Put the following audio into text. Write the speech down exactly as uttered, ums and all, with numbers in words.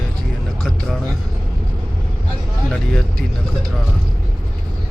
છીએ નખત્રાણા, નડિયાદથી નખત્રાણા.